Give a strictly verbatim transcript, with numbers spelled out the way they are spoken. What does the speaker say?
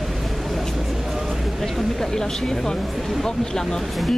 Vielleicht kommt Michaela Schäfer, die braucht nicht lange.